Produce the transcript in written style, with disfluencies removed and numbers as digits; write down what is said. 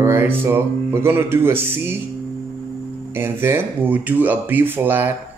Alright, so we're gonna do a C and then we will do a B flat.